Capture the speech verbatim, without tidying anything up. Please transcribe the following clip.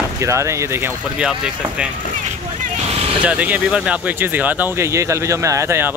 गिरा रहे हैं। ये देखें ऊपर भी आप देख सकते हैं। अच्छा देखिए व्यूअर, मैं आपको एक चीज़ दिखाता हूँ कि ये कल भी जब मैं आया था यहाँ।